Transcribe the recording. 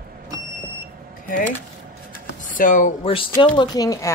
Okay, so we're still looking